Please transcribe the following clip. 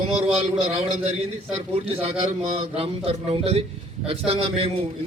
వాళ్ళు కూడా రావడం జరిగింది. సార్, పూర్తి సహకారం మా గ్రామం తరఫున ఉంటుంది. ఖచ్చితంగా మేము.